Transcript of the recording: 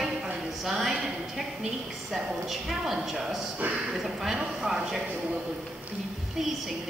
On design and techniques that will challenge us with a final project that will be pleasing.